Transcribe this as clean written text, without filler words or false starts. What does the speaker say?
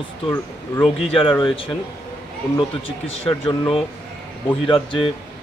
সমস্ত রোগী যারা রয়েছেন উন্নত চিকিৎসার জন্য বহিরাজ্যে।